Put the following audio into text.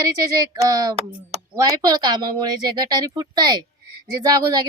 जे वायफळ कामामुळे जे गटारी फुटताय, जे जागोजागी.